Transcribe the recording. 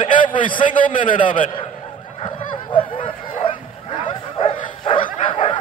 Every single minute of it.